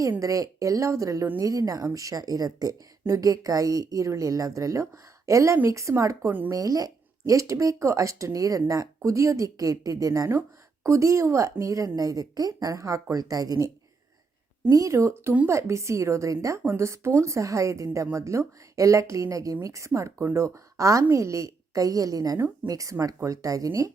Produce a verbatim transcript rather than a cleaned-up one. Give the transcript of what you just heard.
ಅಂದರೆ ಎಲ್ಲದರಲ್ಲೂ ನೀರಿನ ಅಂಶ ಇರುತ್ತೆ, ನುಗ್ಗೆಕಾಯಿ, ಈರುಳ್ಳಿ ಎಲ್ಲದರಲ್ಲೂ. ಎಲ್ಲ ಮಿಕ್ಸ್ ಮಾಡ್ಕೊಂಡ್ಮೇಲೆ ಎಷ್ಟು ಬೇಕೋ ಅಷ್ಟು ನೀರನ್ನು ಕುದಿಯೋದಿಕ್ಕೆ ಇಟ್ಟಿದ್ದೆ ನಾನು. ಕುದಿಯುವ ನೀರನ್ನು ಇದಕ್ಕೆ ನಾನು ಹಾಕ್ಕೊಳ್ತಾ ಇದ್ದೀನಿ. ನೀರು ತುಂಬ ಬಿಸಿ ಇರೋದ್ರಿಂದ ಒಂದು ಸ್ಪೂನ್ ಸಹಾಯದಿಂದ ಮೊದಲು ಎಲ್ಲ ಕ್ಲೀನಾಗಿ ಮಿಕ್ಸ್ ಮಾಡಿಕೊಂಡು ಆಮೇಲೆ ಕೈಯಲ್ಲಿ ನಾನು ಮಿಕ್ಸ್ ಮಾಡ್ಕೊಳ್ತಾ ಇದ್ದೀನಿ.